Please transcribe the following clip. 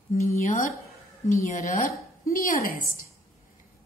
Near, nearer, nearest.